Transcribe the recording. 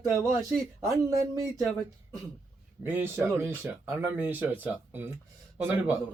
വാശി അണ്ണൻ മീച്ച മീശ മീശ അണ്ണൻ മീശ വെച്ച. ഒന്നിന്.